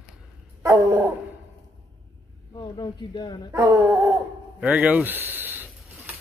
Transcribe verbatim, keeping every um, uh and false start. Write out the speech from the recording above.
Oh, don't you die. There he goes.